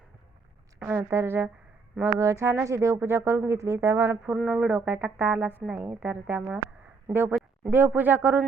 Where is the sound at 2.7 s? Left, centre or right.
Right.